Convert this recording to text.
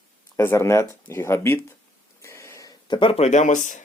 Ethernet Gigabit. Тепер пройдемось.